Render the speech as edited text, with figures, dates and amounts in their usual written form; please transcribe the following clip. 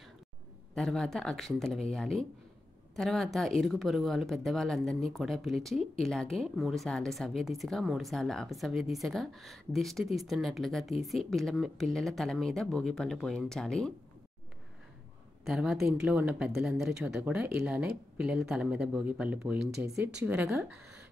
తర్వాత అక్షింతలు వేయాలి. తర్వాత ఇరుగు పొరుగు వాళ్ళు పెద్దవాళ్ళందరినీ కూడా పిలిచి ఇలాగే 3 సార్లు సవ్య దిశగా, 3 సార్లు అపసవ్య దిశగా దిష్టి తీస్తున్నట్లుగా తీసి పిల్లల తల మీద భోగి పళ్ళు పోయించాలి. తర్వాత ఇంట్లో ఉన్న పెద్దలందరి చేత కూడా ఇలానే పిల్లల తల మీద భోగి పళ్ళు పోయించేసి చివరగా